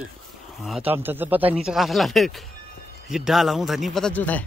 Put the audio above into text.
हाँ तो हम तो पता नहीं चका ये डाला हूँ था नहीं पता जो था।